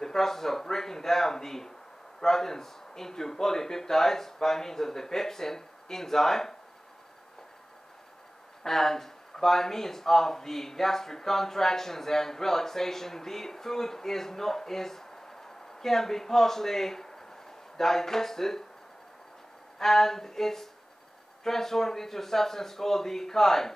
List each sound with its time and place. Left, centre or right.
0.0 s speech: centre
8.6 s speech: centre
19.8 s speech: centre